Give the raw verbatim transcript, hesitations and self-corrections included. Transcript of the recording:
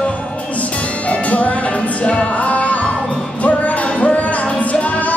Burning down, burning, burning down.